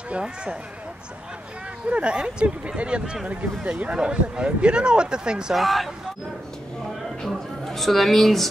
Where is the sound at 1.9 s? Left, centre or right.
Right.